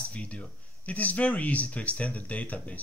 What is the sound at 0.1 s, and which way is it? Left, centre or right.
Speech, centre.